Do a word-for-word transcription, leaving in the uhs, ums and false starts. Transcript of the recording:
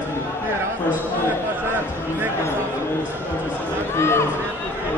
First place, Tommy Cole,